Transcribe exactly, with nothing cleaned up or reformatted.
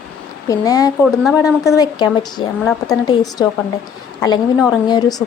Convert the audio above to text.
പിന്നെ കൊടുന്ന പാടെ നമുക്കത് വെക്കാൻ പറ്റില്ല, നമ്മളപ്പം തന്നെ ടേസ്റ്റ് നോക്കണ്ടേ, അല്ലെങ്കിൽ പിന്നെ ഉറങ്ങിയൊരു.